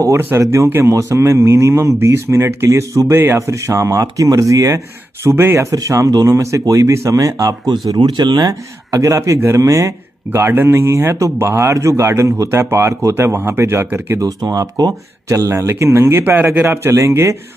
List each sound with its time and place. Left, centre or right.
0.1 s speech: right
0.9 s speech: right
3.1 s speech: right
3.3 s speech: right
5.6 s speech: right
8.5 s speech: right
10.4 s speech: right
13.8 s speech: right
14.2 s speech: right
15.5 s speech: right